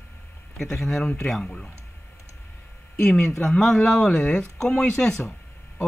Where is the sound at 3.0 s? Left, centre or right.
Centre.